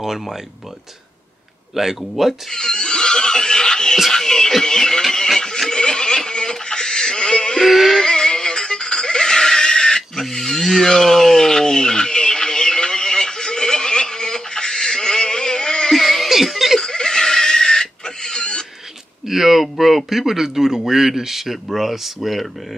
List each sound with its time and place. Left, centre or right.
1.8 s speech: centre
2.5 s neigh: left
4.1 s music: centre
4.6 s speech: left
5.7 s a sound: left
7.6 s speech: centre
8.0 s music: left
10.3 s a sound: centre
15.9 s music: centre
16.5 s a sound: centre
16.8 s pig: left
19.2 s a sound: centre
19.6 s speech: centre